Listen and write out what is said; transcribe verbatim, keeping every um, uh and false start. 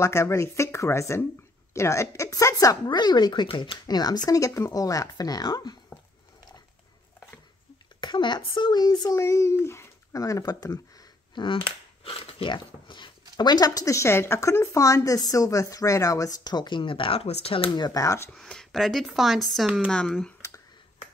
Like a really thick resin. You know, it, it sets up really, really quickly. Anyway, I'm just gonna get them all out for now. Come out so easily. Where am I gonna put them? Uh, here. I went up to the shed. I couldn't find the silver thread I was talking about, was telling you about, but I did find some um,